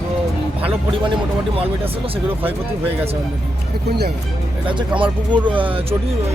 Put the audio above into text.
তো ভালো পরিমাণে মোটামুটি মাল মেটা ছিল, সেগুলো ক্ষয়ক্ষতি হয়ে গেছে অলরেডি। কোন জায়গা? এটা হচ্ছে কামারপুকুর চটি।